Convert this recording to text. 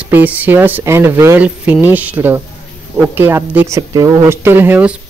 Spacious and well finished. Okay, आप देख सकते हो हॉस्टल है।